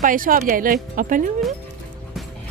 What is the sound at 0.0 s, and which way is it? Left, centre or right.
Speech, right.